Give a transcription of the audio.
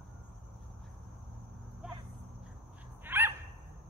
Yes.